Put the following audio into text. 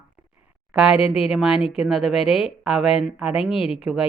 കാര്യം തീരുമാനിക്കുന്നതുവരെ അവൻ അടങ്ങിയിരിക്കുക.